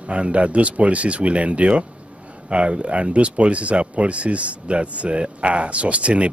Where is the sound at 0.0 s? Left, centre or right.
Right.